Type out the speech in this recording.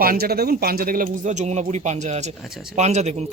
পাঞ্জাটা দেখুন, পাঞ্জা দেখলে বুঝতে পারবেন যমুনাপুরি পাঞ্জা আছে। আচ্ছা আচ্ছা। পাঞ্জা দেখুন।